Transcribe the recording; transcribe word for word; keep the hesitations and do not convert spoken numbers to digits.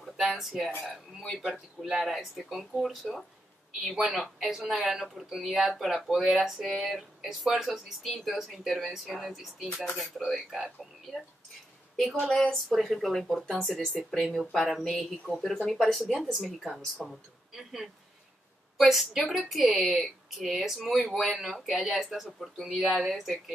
Importancia muy particular a este concurso y, bueno, es una gran oportunidad para poder hacer esfuerzos distintos e intervenciones distintas dentro de cada comunidad. ¿Y cuál es, por ejemplo, la importancia de este premio para México, pero también para estudiantes mexicanos como tú? Pues yo creo que, que es muy bueno que haya estas oportunidades de que